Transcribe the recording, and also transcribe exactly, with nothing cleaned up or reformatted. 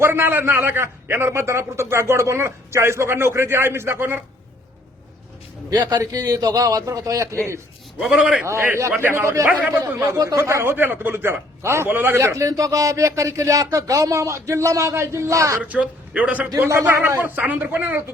वर नाला नाला का येणार मतदानापुरतं गोड बोलणार, चाळीस लोकांना नोकरी आहे मिस दाखवणार. बेकारी केली तो गावात बरं का तो एकले. हो, बरोबर आहे. ए, हा, एकल्याने तो वरती आम्हाला- बस, बस, बेकारी केली. बस, बस, होत त्याला, होत त्याला, बोलू त्याला. बोलावं लागेल त्याला. एकल्याने तो गाव बेकारी केली, अख्खं गाव मामा जिल्हा मागाय जिल्हा. तर शोध, एवढं सगळं कोण करतो जिल्हा मागाय. आराम? आनंद कोण येणार? तू?